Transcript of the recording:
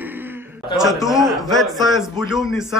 Që tu vetë sa e zbulum një.